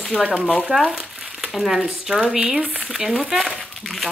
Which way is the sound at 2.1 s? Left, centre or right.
Centre.